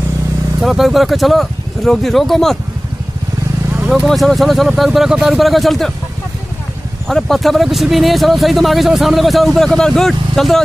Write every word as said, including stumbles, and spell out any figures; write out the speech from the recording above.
चलो पैर ऊपर रखो, चलो रोक दी, रोको मत, रोको मत, चलो चलो चलो, पैर ऊपर रखो, पैर ऊपर रखो, चलते। अरे पत्थर पर कुछ भी नहीं है, चलो सही, तुम आगे चलो, सामने देखो, चलो ऊपर रखो पैर, गुड, चलते रहो।